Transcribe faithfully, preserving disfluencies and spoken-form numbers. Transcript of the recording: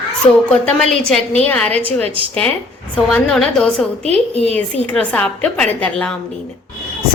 So கொத்தமல்லி சட்னி அரைச்சி வச்சிட்டேன். ஸோ வந்தோடனே தோசை ஊற்றி சீக்கிரம் சாப்பிட்டு படுத்தரலாம் அப்படின்னு.